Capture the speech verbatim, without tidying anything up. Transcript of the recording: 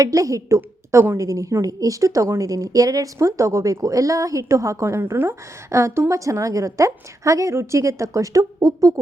ಕಡಲೆ ಹಿಟ್ಟು ತೊಗೊಂಡಿದ್ದೀನಿ ನೋಡಿ, ಇಷ್ಟು ತೊಗೊಂಡಿದ್ದೀನಿ. ಎರಡೆರಡು ಸ್ಪೂನ್ ತೊಗೋಬೇಕು. ಎಲ್ಲ ಹಿಟ್ಟು ಹಾಕೊಂಡ್ರೂ ತುಂಬ ಚೆನ್ನಾಗಿರುತ್ತೆ. ಹಾಗೆ ರುಚಿಗೆ ತಕ್ಕಷ್ಟು ಉಪ್ಪು.